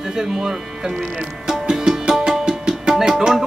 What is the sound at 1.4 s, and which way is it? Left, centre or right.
Music, centre.